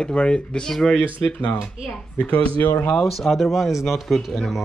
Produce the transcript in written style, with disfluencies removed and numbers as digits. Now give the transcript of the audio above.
This is where you sleep now. Yes. Because your house, other one is not good anymore.